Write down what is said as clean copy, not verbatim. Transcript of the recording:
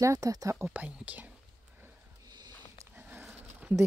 Лята та опеньки.